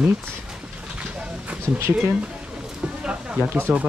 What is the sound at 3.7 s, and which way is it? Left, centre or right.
Speech, right.